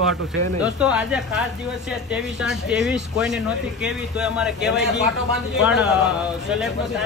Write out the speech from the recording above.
દોસ્તો, આજે ખાસ દિવસ છે 23/8/23. કોઈને નહોતી કેવી તો અમારે કહેવાય ગઈ, પણ સલેબનો.